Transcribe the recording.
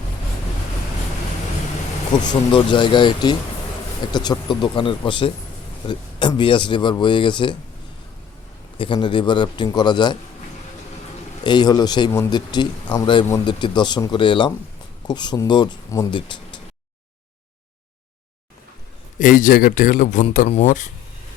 খুব সুন্দর জায়গা এটি। একটা ছোট্ট দোকানের পাশে বিয়াস রিভার বয়ে গেছে। এখানে রিভার রাফটিং করা যায়। এই হলো সেই মন্দিরটি। আমরা এই মন্দিরটি দর্শন করে এলাম। খুব সুন্দর মন্দির। এই জায়গাটি হলো ভুন্তার মোড়।